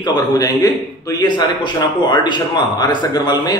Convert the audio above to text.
Cover हो जाएंगे। तो ये सारे क्वेश्चन आपको RD Sharma, RS Agarwal में।